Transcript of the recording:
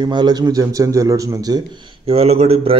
Mahalakshmi Gems and jewellers నుంచి. ఇవాళ కూడా.